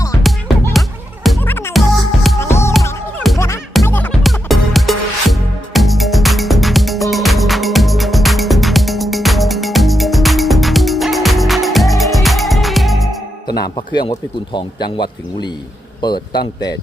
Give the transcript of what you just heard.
สนามพระเครื่องวัดพิกุลทองจังหวัดสิงห์บุรี เปิดตั้งแต่